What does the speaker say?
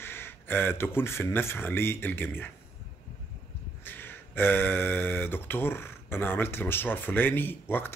تكون في النفع للجميع. دكتور، أنا عملت المشروع الفلاني وأكتر.